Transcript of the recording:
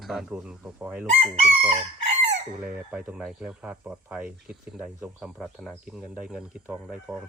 บ้านรุนก็ขอให้หลวงปู่คุ้มครอง ดูแลไปตรงไหนแคล้วคลาดปลอดภัย คิดสิ่งใดสมคำปรารถนาคิดเงินได้เงินคิดทองได้ทอง